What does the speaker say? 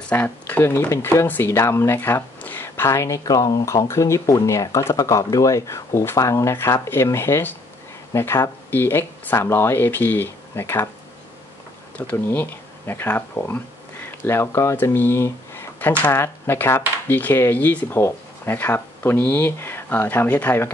Z เครื่องนี้เป็นเครื่องสีดำนะครับ ภายในกล่องของเครื่องญี่ปุ่นเนี่ยก็จะประกอบด้วยหูฟังนะครับ MH นะครับ EX 300 AP นะครับ เจ้าตัวนี้นะครับผม แล้วก็จะมีแท่นชาร์จนะครับ DK 26นะครับ ตัวนี้ทางประเทศไทยประกาศ